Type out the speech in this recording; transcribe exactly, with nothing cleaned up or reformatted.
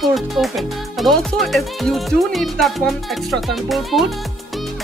Port open. And also, if you do need that one extra Thunderbolt port,